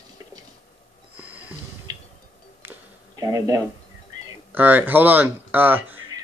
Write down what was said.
Count it down. All right, hold on.